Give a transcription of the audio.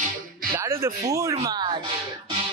That is the food, man.